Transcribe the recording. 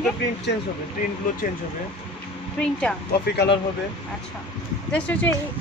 Print change হবে, প্রিন্টগুলো change হবে, প্রিন্টটা কফি কালার হবে। আচ্ছা, জাস্ট হচ্ছে।